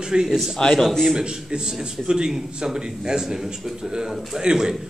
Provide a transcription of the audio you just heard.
It's idols. Not the image. It's putting somebody as an image. But anyway.